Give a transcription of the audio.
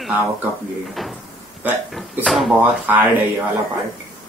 हाँ वो कप गिर गया। पर इसमें बहुत हार्ड है ये वाला पार्ट।